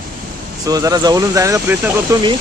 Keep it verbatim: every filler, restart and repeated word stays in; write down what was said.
So जरा जवळून जाण्याचा प्रयत्न करतो मी.